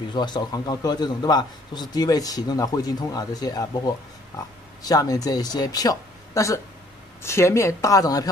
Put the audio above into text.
比如说小康高科这种，对吧？都是低位启动的汇金通啊，这些啊，包括啊下面这些票，但是前面大涨的票。